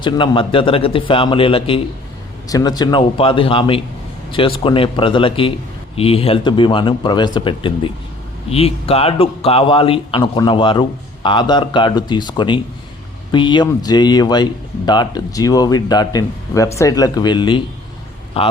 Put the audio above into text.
చిన్న మధ్యతరగతి ఫ్యామిలీలకి, చిన్న చిన్న ఉపాధి హామీ చేసుకునే ప్రజలకి ఈ హెల్త్ బీమాను ప్రవేశపెట్టింది. ఈ కార్డు కావాలి అనుకున్నవారు ఆధార్ కార్డు తీసుకొని pmjay.gov.in వెబ్సైట్లకు వెళ్ళి.